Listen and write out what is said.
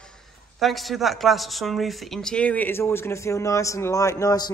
Thanks to that glass sunroof, the interior is always going to feel nice and light, nice and